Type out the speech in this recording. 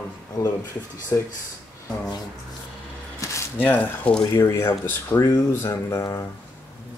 1156. Yeah, over here you have the screws and.